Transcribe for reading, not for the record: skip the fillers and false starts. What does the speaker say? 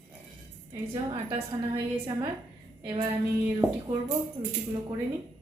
এই যে আটা ছানা হয়ে গেছে আমার, এবার আমি রুটি করব, রুটিগুলো করে নিই।